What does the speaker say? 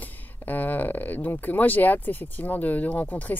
Donc moi j'ai hâte effectivement de rencontrer.